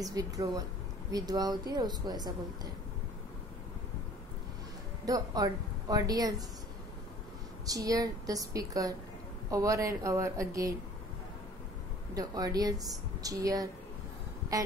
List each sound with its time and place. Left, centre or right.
0.0 s a woman's voice: centre
5.0 s a woman's voice: centre
7.6 s a woman's voice: centre
12.1 s a woman's voice: centre